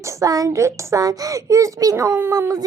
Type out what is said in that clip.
Lütfen lütfen 100.000 olmamız.